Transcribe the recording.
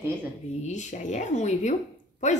Vixe, aí é ruim, viu? Pois